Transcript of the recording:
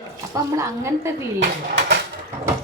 അപ്പം നമ്മൾ അങ്ങനത്തെ ഫീൽ.